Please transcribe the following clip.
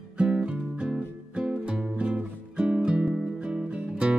(no speech)